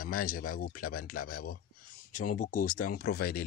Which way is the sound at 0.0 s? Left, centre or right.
Left.